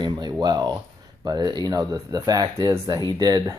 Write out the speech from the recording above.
Well. But, you know, the fact is that he did